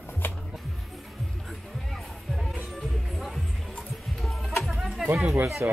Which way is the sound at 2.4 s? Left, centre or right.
Centre.